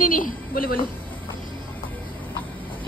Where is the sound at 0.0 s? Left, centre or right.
Left.